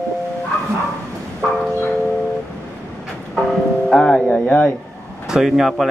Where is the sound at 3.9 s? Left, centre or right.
Centre.